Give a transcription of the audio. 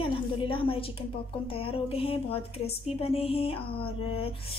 अल्हम्दुलिल्लाह हमारे chicken popcorn तैयार हो गए हैं, बहुत क्रिस्पी बने हैं और।